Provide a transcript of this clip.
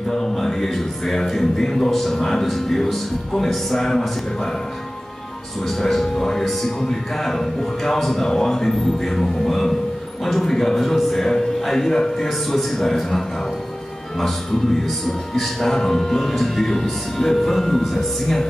Então Maria e José, atendendo ao chamado de Deus, começaram a se preparar. Suas trajetórias se complicaram por causa da ordem do governo romano, onde obrigava José a ir até sua cidade natal. Mas tudo isso estava no plano de Deus, levando-os assim a